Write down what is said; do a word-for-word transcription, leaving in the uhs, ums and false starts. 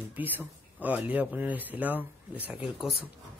El piso. Oh, le iba a poner de este lado, le saqué el coso.